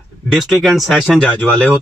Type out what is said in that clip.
District and session जज वाले।